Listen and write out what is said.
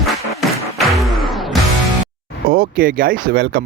Okay guys, welcome.